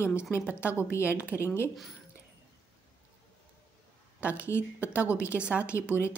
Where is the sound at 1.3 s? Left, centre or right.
Left.